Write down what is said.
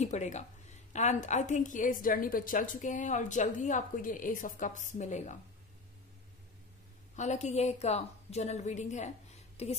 पड़ेगा। And I think ये इस जर्नी पे चल चुके हैं और जल्द ही आपको ये S of cups मिलेगा। हालांकि ये एक जनरल रीडिंग है तो ये।